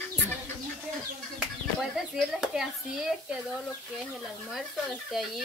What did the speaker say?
Pues decirles que así quedó lo que es el almuerzo. Allí.